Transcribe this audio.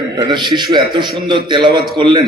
একটা শিশু এত সুন্দর তেলাওয়াত করলেন।